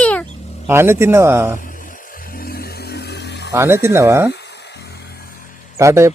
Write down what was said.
ఆనే తిన్నావా? ఆనే తిన్నావా? టాటా.